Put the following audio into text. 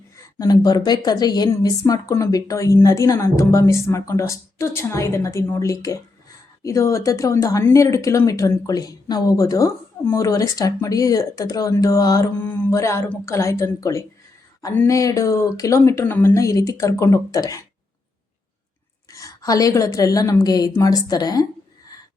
ನನಗೆ ಬರಬೇಕಾದ್ರೆ ಏನು ಮಿಸ್ ಮಾಡ್ಕೊಂಡು ಬಿಟ್ಟು ಈ ನದಿನ ನಾನು ತುಂಬ ಮಿಸ್ ಮಾಡಿಕೊಂಡು, ಅಷ್ಟು ಚೆನ್ನಾಗಿದೆ ನದಿ ನೋಡಲಿಕ್ಕೆ. ಇದು ಹತ್ತತ್ರ ಒಂದು 12 ಕಿಲೋಮೀಟ್ರ್ ಅಂದ್ಕೊಳ್ಳಿ. ನಾವು ಹೋಗೋದು 3:30 ಸ್ಟಾರ್ಟ್ ಮಾಡಿ ಹತ್ತತ್ರ ಒಂದು 6:30 6:45 ಆಯ್ತು ಅಂದ್ಕೊಳ್ಳಿ. 12 ಕಿಲೋಮೀಟ್ರ್ ನಮ್ಮನ್ನು ಈ ರೀತಿ ಕರ್ಕೊಂಡು ಹೋಗ್ತಾರೆ. ಅಲೆಗಳ ಹತ್ರ ಎಲ್ಲ ನಮಗೆ ಇದು ಮಾಡಿಸ್ತಾರೆ.